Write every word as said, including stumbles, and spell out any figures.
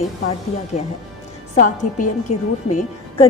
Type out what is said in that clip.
बांट दिया गया है। साथ ही पीएम के रूट में।